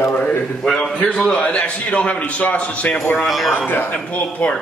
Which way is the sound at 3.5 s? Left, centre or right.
Left.